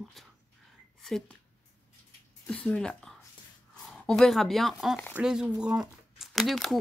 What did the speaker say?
C'est cela. On verra bien en les ouvrant. Du coup,